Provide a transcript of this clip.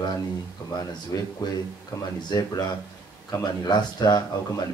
Kwa maana ziwekwe kama ni zebra, kama ni rasta au kama ni